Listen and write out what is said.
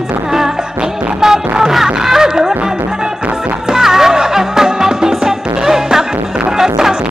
Emang lagi cantik tapi bukan sosok.